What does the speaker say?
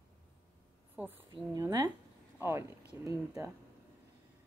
Fofinho, né? Olha que linda.